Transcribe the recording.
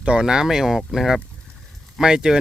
ต่อน้ำไม่ออกนะครับ ไม่เจอ